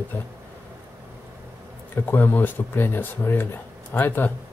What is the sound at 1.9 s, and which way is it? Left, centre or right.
Speech, left.